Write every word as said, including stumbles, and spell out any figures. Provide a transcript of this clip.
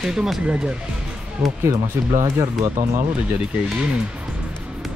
Itu masih belajar. Gokil, masih belajar, dua tahun lalu udah jadi kayak gini.